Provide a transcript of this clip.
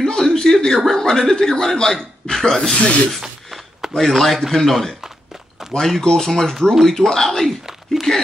You know, you see this nigga rim running, this nigga running like, bro, this nigga, like his life depended on it. Why you go so much through? He threw an alley. He can't.